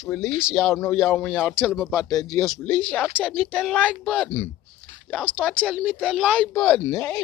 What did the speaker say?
Release. Y'all know y'all when y'all tell them about that Just Release, y'all tell me hit that like button. Y'all start telling me hit that like button. Hey.